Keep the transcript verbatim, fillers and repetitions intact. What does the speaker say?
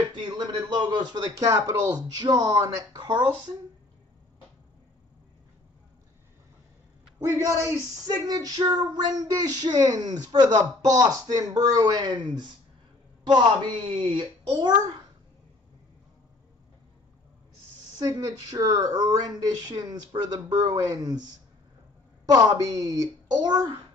fifty limited logos for the Capitals, John Carlson. We've got a signature renditions for the Boston Bruins, Bobby Orr. Signature renditions for the Bruins, Bobby Orr.